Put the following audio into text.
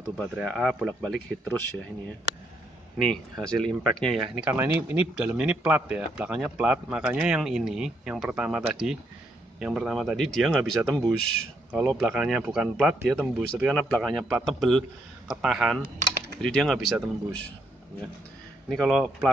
Baterai AA bolak-balik hit terus ya ini ya. Nih hasil impactnya ya. Ini karena ini dalamnya ini plat ya, belakangnya plat, makanya yang ini, yang pertama tadi dia nggak bisa tembus. Kalau belakangnya bukan plat dia tembus, tapi karena belakangnya plat tebel, ketahan, jadi dia nggak bisa tembus ya. Ini kalau plat.